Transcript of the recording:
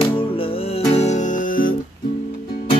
了。